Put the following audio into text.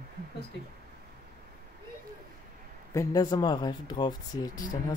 Lustig. Wenn der Sommerreifen draufzieht, dann hast